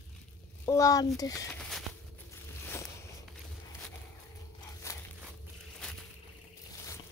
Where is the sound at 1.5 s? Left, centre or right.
Centre.